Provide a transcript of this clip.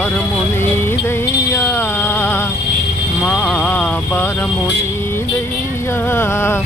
భారము నీదయ్యా, మా భారము నీదయ్యా.